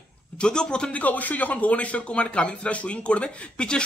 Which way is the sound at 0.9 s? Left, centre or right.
Left.